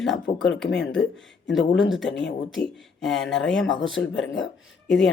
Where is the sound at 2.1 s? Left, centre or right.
Left.